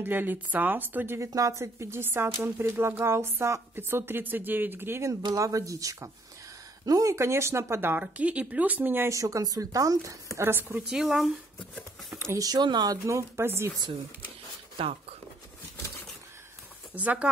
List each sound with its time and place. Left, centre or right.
0.0 s a woman's voice: right
1.2 s speech: right
5.3 s speech: right
8.0 s a woman's voice: centre
9.1 s speech: right
10.3 s speech: right
10.9 s speech: centre
12.4 s speech: right
16.9 s a woman's voice: right